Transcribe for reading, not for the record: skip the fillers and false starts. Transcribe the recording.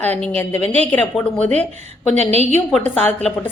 நீங்கள் இந்த வெந்தயக்கீரை போடும்போது கொஞ்சம் நெய்யும் போட்டு சாதத்தில் போட்டு.